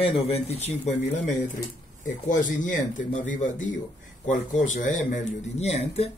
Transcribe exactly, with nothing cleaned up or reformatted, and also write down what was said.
Meno venticinquemila metri è quasi niente, ma viva Dio, qualcosa è meglio di niente.